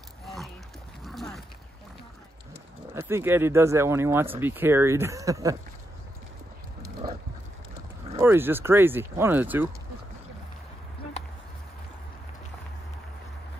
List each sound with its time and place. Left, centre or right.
0.2 s a sound: centre
1.0 s dog: centre
2.9 s speech: centre
6.8 s dog: centre
8.2 s speech: centre